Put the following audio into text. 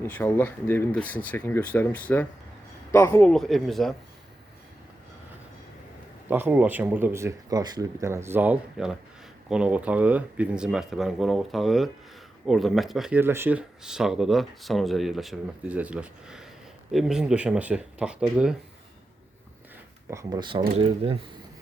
İnşallah indi evin də sizin çəkim göstərim sizə. Daxil olduq evimizə. Daxil olarkən burada bizi qarşılayır bir dənə zal, yəni qonaq otağı, birinci mərtəbənin qonaq otağı. Orada mətbəx yerləşir, sağda da sanuzel yerləşir, hörmətli izləyicilər. Evimizin döşəməsi taxtadır. Baxın, burası sanuzerdir.